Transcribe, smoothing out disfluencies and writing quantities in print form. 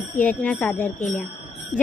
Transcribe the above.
रचना सादर केल्या.